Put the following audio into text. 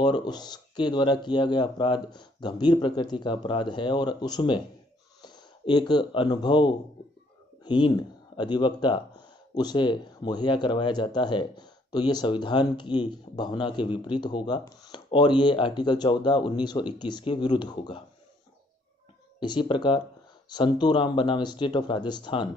और उसके द्वारा किया गया अपराध गंभीर प्रकृति का अपराध है और उसमें एक अनुभवहीन अधिवक्ता उसे मुहैया करवाया जाता है, तो ये संविधान की भावना के विपरीत होगा और ये आर्टिकल 14, 19 और 21 के विरुद्ध होगा। इसी प्रकार संतूराम बनाम स्टेट ऑफ राजस्थान।